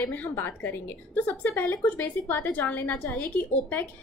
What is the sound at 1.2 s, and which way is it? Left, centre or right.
Speech, left.